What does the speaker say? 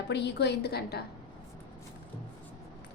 అప్పుడు ఈగో ఎందుకంట?